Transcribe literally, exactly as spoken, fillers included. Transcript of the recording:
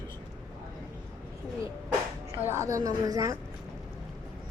Şimdi şöyle Adana'mıza.